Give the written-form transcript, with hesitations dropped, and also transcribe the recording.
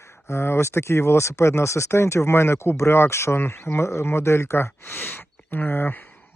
Ось такий велосипед на асистенті. В мене Cube Reaction моделька.